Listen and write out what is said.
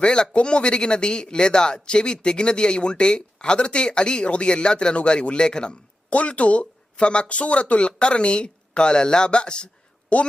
వేళ కొమ్ము విరిగినది లేదా చెవి తెగినది అయి ఉంటే హజరతే అలీ రదియల్లాహు అన్హు గారి ఉల్లేఖనం. కుల్తు ఫమక్సూరతుల్ కర్ని కాల లా బఅస్.